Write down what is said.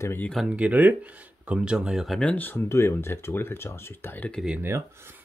되면 이 관계를 검증하여 가면 선두의 원자 핵종을 결정할 수 있다. 이렇게 되어 있네요.